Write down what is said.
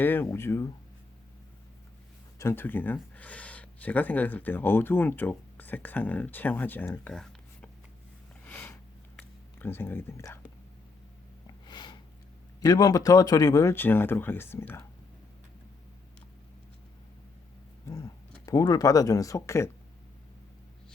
우주 전투기는 제가 생각했을 때는 어두운 쪽 색상을 채용하지 않을까 그런 생각이 듭니다. 1번부터 조립을 진행하도록 하겠습니다. 볼을 받아주는 소켓.